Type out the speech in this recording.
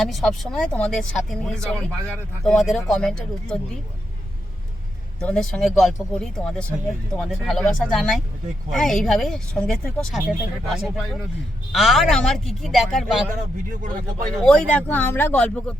আমি সবসময় তোমাদের সাথে নিয়ে চলি, তোমাদেরও কমেন্টের উত্তর দিই, তোমাদের সঙ্গে গল্প করি, তোমাদের সঙ্গে তোমাদের ভালোবাসা জানাই। হ্যাঁ, এইভাবে সঙ্গে থেকো, সাথে থেকো, পাশে থেকো। আর আমার কি কি দেখার বাকি, ওই দেখো আমরা গল্প করতে।